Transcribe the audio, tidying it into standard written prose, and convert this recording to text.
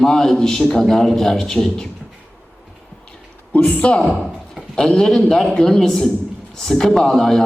Edişi kadar gerçek. Usta, ellerin dert görmesin, sıkı bağla.